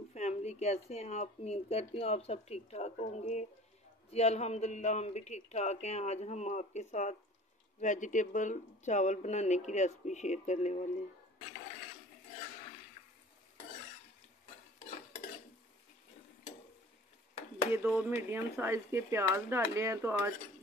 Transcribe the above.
Family कैसे हैं आप? उम्मीद करती हूँ आप सब ठीक ठाक होंगे। जी अल्हम्दुलिल्लाह हम भी ठीक ठाक हैं। आज हम आपके साथ वेजिटेबल चावल बनाने की रेसिपी शेयर करने वाले हैं। ये दो मीडियम साइज़ के प्याज डाले हैं, तो आज।